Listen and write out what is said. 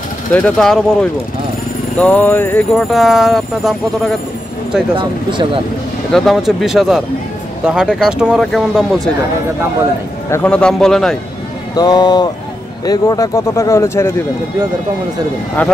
তো এটা তো আরো বড় হইব। তো এই গরুটার আপনার দাম কত টাকা চাইতেছেন? 20,000। এটার দাম হচ্ছে 20,000। তো হাটে কাস্টমাররা কেমন দাম বলছে? এটা দাম বলে নাই, এখনো দাম বলে নাই। তো এই গরুটা কত টাকা হলে ছেড়ে দিবেন? 2000 কম হলে ছেড়ে দেবেন।